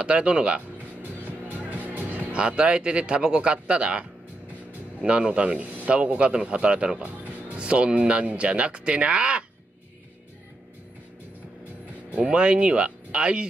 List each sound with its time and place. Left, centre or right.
0.0 s speech: right
1.5 s music: right
2.3 s speech: right
5.0 s speech: right
12.2 s speech: right